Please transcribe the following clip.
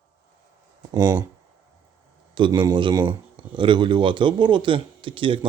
О, тут ми можемо регулювати обороти, такі як